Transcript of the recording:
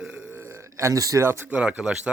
Endüstriyel atıklar arkadaşlar.